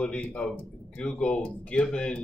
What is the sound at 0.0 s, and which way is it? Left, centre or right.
Speech, left.